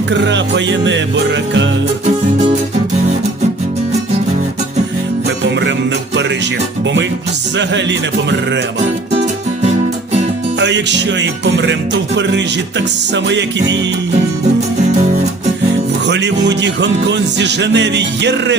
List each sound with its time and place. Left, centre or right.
0.1 s music: right
7.5 s music: right
10.6 s music: right
16.0 s music: right